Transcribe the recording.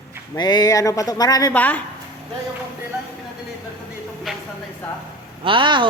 May ano pa to? Marami ba? Kaya yung konti lang yung pinadeliver ko dito, plansa na isa. Ah,